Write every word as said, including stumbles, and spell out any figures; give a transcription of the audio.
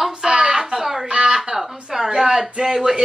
I'm sorry. I'm sorry. Ow. I'm sorry. God dang, what